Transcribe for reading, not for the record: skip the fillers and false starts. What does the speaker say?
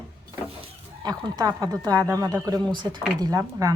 এখন তো আপাতত আদা মাদা করে মুছে থুয়ে দিলাম।